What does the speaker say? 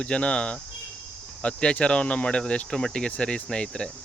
ಜನ ಅತ್ಯಾಚಾರವನ್ನು ಮಾಡಿರೋದು ಎಷ್ಟರ ಮಟ್ಟಿಗೆ ಸರಿ ಸ್ನೇಹಿತರೆ?